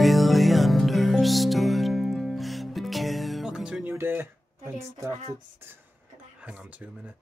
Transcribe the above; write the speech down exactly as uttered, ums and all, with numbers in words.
Really understood. But Welcome to a new day. And started. Hang on two minutes.